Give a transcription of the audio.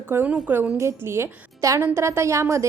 उकळवून उकळवून घेतली आहे. त्यानंतर आता यामध्ये